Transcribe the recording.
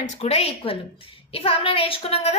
కూడా ఈక్వల్. ఈ ఫార్ములా నేర్చుకున్నాం కదా.